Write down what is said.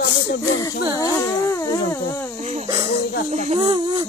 ওই রাস্তা।